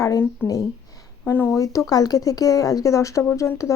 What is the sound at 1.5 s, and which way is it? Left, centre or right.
Speech, left.